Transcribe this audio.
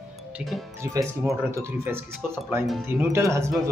ठीक है, three phase की मोटर है तो थ्री फेज की इसको सप्लाई मिलती है। न्यूट्रल हजमे।